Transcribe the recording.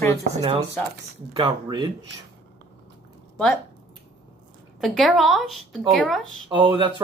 Transit system sucks. Garage? What? The garage? The garage? Oh, that's